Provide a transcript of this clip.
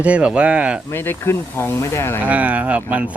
ไม่ได้แบบว่า ไม่ได้ขึ้นพองไม่ได้อะไร ครับมัน